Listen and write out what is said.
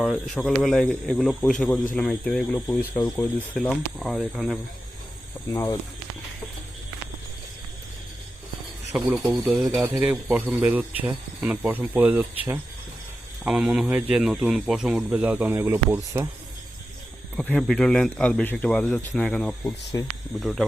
আর সকালবেলা এগুলো পরিষ্কার করে দিয়েছিলাম, এই এগুলো পরিষ্কার করে দিচ্ছিলাম। আর এখানে আপনার সবগুলো কবুতরের গা থেকে পশম বেরোচ্ছে, মানে পশম পড়ে যাচ্ছে। আমার মনে হয় যে নতুন পশম উঠবে, যার কারণে এগুলো পড়ছে। ওকে, ভিডিও লেন্থ আর বেশি একটা বাড়ে যাচ্ছে না, এখানে অফ করছি ভিডিওটা।